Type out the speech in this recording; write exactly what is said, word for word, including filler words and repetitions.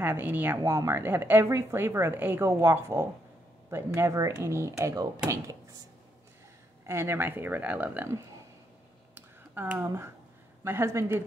Have any at Walmart. They have every flavor of Eggo waffle, but never any Eggo pancakes. And they're my favorite. I love them. Um, my husband did